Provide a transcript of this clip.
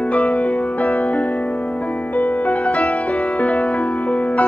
(no speech)